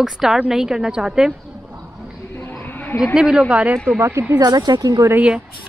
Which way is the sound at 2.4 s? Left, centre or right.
Left.